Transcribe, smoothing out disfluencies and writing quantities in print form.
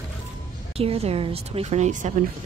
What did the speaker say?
Here there's $24.97 for